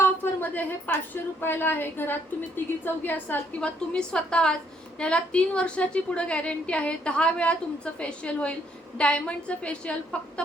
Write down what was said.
ऑफरमध्ये हे 500 रुपयाला आहे. घरात तुम्ही तिघी चौघी असाल किंवा तुम्ही स्वतःच, याला 3 वर्षाची पुढे गॅरंटी आहे. 10 वेळा तुमचं फेशियल होईल. डायमंडचं फेशियल फक्त.